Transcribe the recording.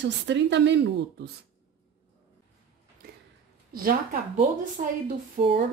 Uns 30 minutos. Já acabou de sair do forno.